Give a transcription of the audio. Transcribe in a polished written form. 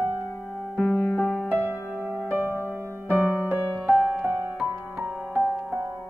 (no speech)